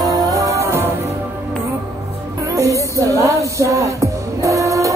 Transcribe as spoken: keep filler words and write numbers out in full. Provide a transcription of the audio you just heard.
It's the love shot.